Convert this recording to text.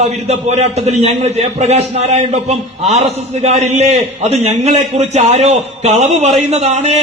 വിരുദ്ധ പോരാട്ടത്തിൽ ഞങ്ങൾ ജയപ്രകാശ് നാരായണനൊപ്പം RSSകാരില്ലേ? അത് ഞങ്ങളെ കുറിച്ച് ആരോ കളവ് പറയുന്നതാണ്.